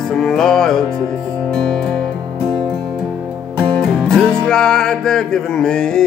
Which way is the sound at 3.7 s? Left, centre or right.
Centre.